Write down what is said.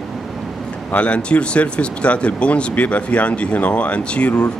على ال anterior surface بتاعت ال bones بيبقى في عندي هنا اهو anterior.